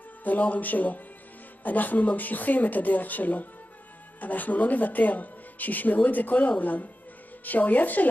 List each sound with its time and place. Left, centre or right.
0.2 s speech: left